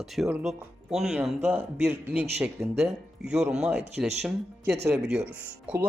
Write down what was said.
Atıyorduk. Onun yanında bir link şeklinde yoruma etkileşim getirebiliyoruz.